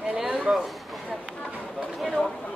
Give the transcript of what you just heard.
Hello.